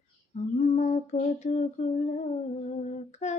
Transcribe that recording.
అమ్మ పొదుగులో.